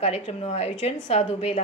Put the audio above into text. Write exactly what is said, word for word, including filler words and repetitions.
કાર્યક્રમનું આયોજન સાધુ બેલા.